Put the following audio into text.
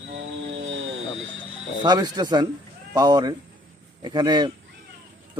Sub station পাওয়ারের এখানে।